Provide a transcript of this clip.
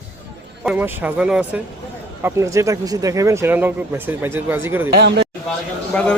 আমার সাজানো আছে, আপনার যেটা খুশি দেখাবেন সেটা নগদ বাজি করে দিবেন। আমরা বাজারে।